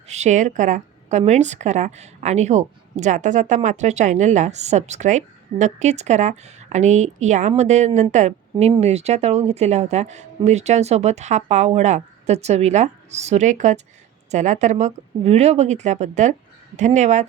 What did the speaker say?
Share करा, comments करा आणि हो, जाता जाता मात्र चॅनलला सबस्क्राईब नक्कीच करा. आणि यामध्ये नंतर मी मिरच्या तळून घेतलेल्या होत्या. मिरच्यांसोबत हा पाववडा तर चवीला सुरेखच. चला तर मग व्हिडिओ बघितल्याबद्दल धन्यवाद.